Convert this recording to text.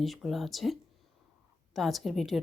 জিনিসগুলো আছে। তো আজকের ভিডিও।